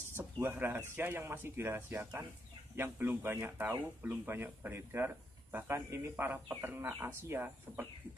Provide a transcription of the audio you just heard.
Sebuah rahasia yang masih dirahasiakan, yang belum banyak tahu, belum banyak beredar. Bahkan ini para peternak Asia seperti di